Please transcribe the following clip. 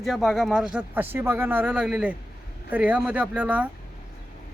ज्या बागा महाराष्ट्रात 500 बागा नारळ लागलेल्या आहेत, तर ह्यामध्ये आपल्याला.